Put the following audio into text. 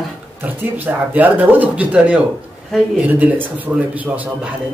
Tartiib saaxib, diyaaradda hawada ku jirtaan iyo iridii la iska furlay bis, waa soo baxlay.